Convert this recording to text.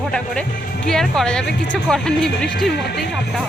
ফোঁটা করে। কি আর করা যাবে, কিছু করার নেই, বৃষ্টির মধ্যেই সবটা।